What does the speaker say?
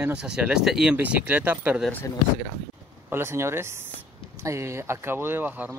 Menos hacia el este, y en bicicleta perderse no es grave. Hola señores, acabo de bajarme.